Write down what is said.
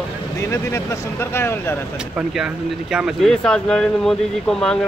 दिने दिन इतना सुंदर का होल जा रहा है संजय? अपन क्या है संजय जी, क्या मैसेज? देश आज नरेंद्र मोदी जी को मांग।